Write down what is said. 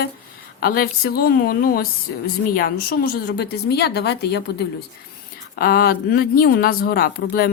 Але в цілому, ну ось змія. Ну що може зробити змія? Давайте я подивлюсь. На дні у нас гора. Проблеми.